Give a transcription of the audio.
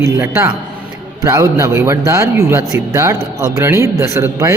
લટા, પ્રાયોજના વહીવટદાર યુવરાજ સિદ્ધાર્થ, અગ્રણી દશરથભાઈ.